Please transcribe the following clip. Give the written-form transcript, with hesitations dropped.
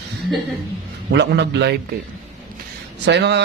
Wala ko nag-live kay. So, ay mga.